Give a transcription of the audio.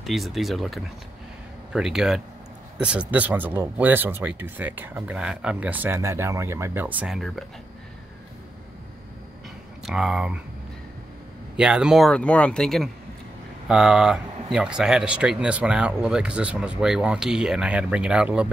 These are looking pretty good. This one's a little, well, this one's way too thick. I'm gonna sand that down when I get my belt sander. But yeah, the more I'm thinking, you know, because I had to straighten this one out a little bit because this one was way wonky and I had to bring it out a little bit.